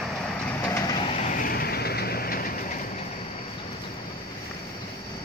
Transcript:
(no speech)